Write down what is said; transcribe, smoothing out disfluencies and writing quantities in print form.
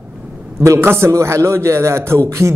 Bilqasami waxaa loo jeedaa tawkiid.